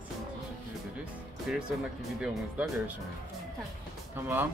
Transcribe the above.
Teşekkür ederiz. Bir sonraki videomuzda görüşmek üzere. Tamam.